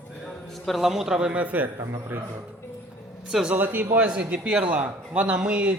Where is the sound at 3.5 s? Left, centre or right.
Right.